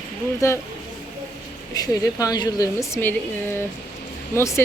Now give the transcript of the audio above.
Burada şöyle panjurlarımız,